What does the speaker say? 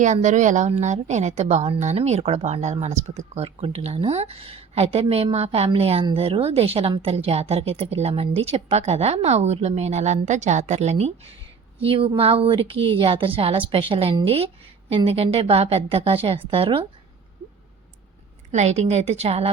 అందరూ ఎలా ఉన్నారు? నేనైతే బాగున్నాను. మీరు కూడా బాగుండాలని మనస్ఫూర్తిగా కోరుకుంటున్నాను. అయితే మేము మా ఫ్యామిలీ అందరూ దేశాలమ్మ తల్లి జాతరకైతే వెళ్ళామండి. చెప్పా కదా మా ఊర్లో మే నెల అంతా జాతరలని. మా ఊరికి ఈ జాతర చాలా స్పెషల్ అండి. ఎందుకంటే బాగా పెద్దగా చేస్తారు. లైటింగ్ అయితే చాలా.